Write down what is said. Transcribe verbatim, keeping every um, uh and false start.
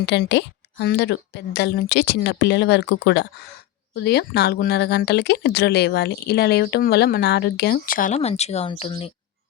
ఏంటంటే అందరూ పెద్దల నుంచి చిన్న పిల్లల వరకు కూడా ఉదయం నాలుగున్నర గంటలకి నిద్ర లేవాలి. ఇలా లేవటం వల్ల మన ఆరోగ్యం చాలా మంచిగా ఉంటుంది.